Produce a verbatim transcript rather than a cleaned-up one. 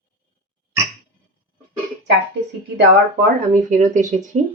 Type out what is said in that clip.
চারটে সিটি দেওয়ার পর আমি ফেরত এসেছি।